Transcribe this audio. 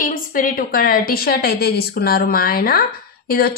Team spirit ఒక T shirt అయితే తీసుకున్నారు మా ఆయన. ఇది.